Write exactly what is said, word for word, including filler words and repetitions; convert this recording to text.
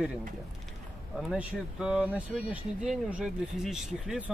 Значит, на сегодняшний день уже для физических лиц.